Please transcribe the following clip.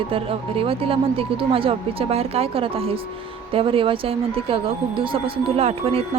तर रेवा तिला म्हणते की तू माझ्या ऑफिसच्या बाहेर काय करत आहेस? त्यावर रेवाची आई म्हणते की अगं, खूप दिवसापासून तुला आठवण येत नाही.